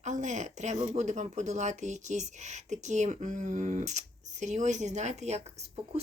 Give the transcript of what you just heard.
Але треба буде вам подолати якісь такі серйозні, знаєте, як спокуси.